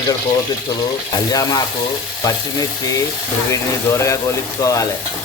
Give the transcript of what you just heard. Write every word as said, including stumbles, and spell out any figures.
పోపిత్తులు, కళ్యామాకు, పచ్చిమిర్చి. ఇప్పుడు వీటిని దోరగా గోలించుకోవాలి.